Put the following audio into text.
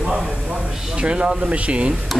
Turn on the machine.